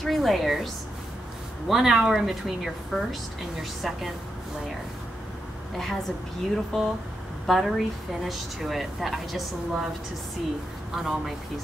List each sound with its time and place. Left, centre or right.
0.0 s a woman's voice: centre
1.7 s a woman's voice: centre
5.8 s a woman's voice: centre
11.0 s a woman's voice: centre